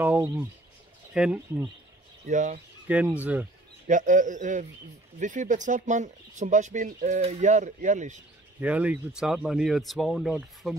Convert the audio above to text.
Tauben, Enten, Ja. Gänse. Ja, wie viel bezahlt man zum Beispiel jährlich? Jährlich bezahlt man hier 205.